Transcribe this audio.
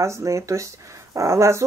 Разные, то есть лазурь.